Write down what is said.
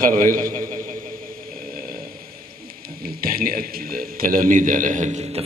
أكرر تهنئة التلاميذ على هذا.